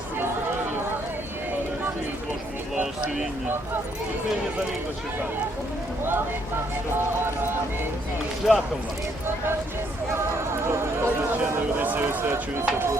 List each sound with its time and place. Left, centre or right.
8.4 s speech: centre
10.5 s a sound: right
11.8 s speech: right